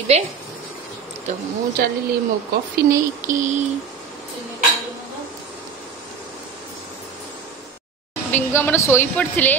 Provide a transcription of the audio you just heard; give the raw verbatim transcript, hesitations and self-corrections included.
ତ ମୁଁ ଚାଲିଲି ମୋ କଫି ନେଇକି। ବିଙ୍ଗୁ ଆମର ଶୋଇପଡ଼ିଥିଲେ।